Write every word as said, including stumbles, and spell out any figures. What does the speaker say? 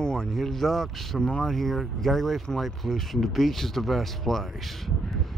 You hear the ducks, I'm on here. You gotta get away from light pollution. The beach is the best place.